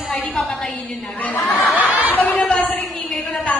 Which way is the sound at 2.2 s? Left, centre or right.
Left.